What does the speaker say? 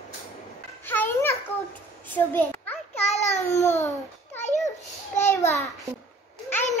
Hay nako, Subin. Akala mo, kayo pewa. Ay.